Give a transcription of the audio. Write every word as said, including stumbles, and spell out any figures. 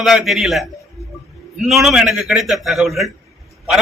தெரியல. இன்னொன்னும் எனக்கு கிடைத்த தகவல்கள்.